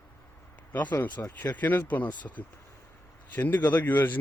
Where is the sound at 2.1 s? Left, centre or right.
Left.